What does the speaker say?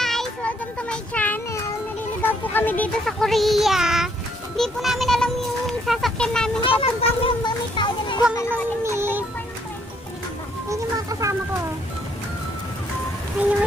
Guys, welcome to my channel. Naliligaw po kami dito sa Korea. Hindi po namin alam yung sasakyan namin papuntang Gwangneung. Yun yung mga kasama ko. Yun yung